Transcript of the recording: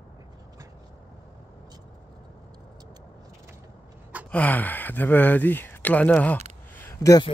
دابا هادي طلعناها دافع.